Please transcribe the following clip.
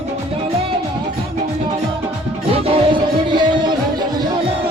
ఉయ్యాలో, నా స్వామి ఉయ్యాలో. ఏకాదశ.